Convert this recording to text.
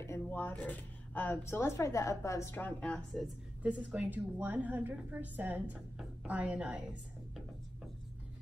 In water. So let's write that above strong acids. This is going to 100% ionize.